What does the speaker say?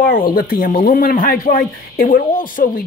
Or lithium aluminum hydride, it would also